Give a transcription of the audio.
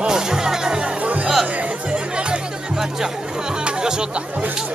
よし、おった。